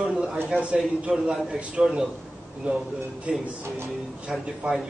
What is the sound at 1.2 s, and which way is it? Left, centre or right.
Speech, centre.